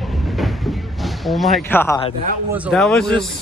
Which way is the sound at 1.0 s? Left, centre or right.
Centre.